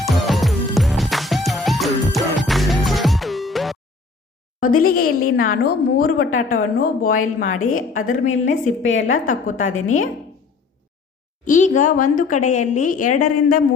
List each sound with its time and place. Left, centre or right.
0.0 s music: centre
5.2 s a woman's voice: left
9.6 s a woman's voice: left
11.4 s a woman's voice: left